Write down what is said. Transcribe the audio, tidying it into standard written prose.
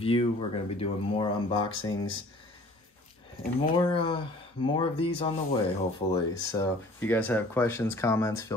We're going to be doing more unboxings and more of these on the way, hopefully. So if you guys have questions, comments, feel